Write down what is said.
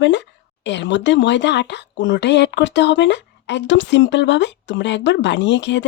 না। এর মধ্যে ময়দা, আটা কোনোটাই অ্যাড করতে হবে না। একদম সিম্পলভাবে তোমরা একবার বানিয়ে খেয়ে।